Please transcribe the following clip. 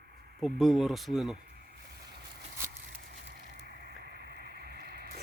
Побило рослину.